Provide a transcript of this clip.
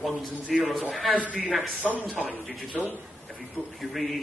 Ones and zeros, or has been at some time digital. Every book you read,